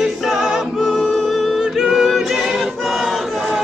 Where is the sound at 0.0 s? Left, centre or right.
Centre.